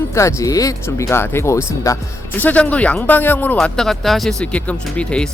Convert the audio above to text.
까지 준비가 되고 있습니다. 주차장도 양방향으로 왔다 갔다 하실 수 있게끔 준비되어 있습니다.